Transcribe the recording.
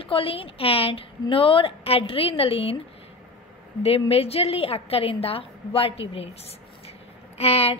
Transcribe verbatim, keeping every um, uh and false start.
Choline and noradrenaline, they majorly occur in the vertebrates. And